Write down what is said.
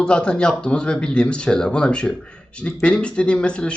Zaten yaptığımız ve bildiğimiz şeyler. Buna bir şey yok. Şimdi benim istediğim mesele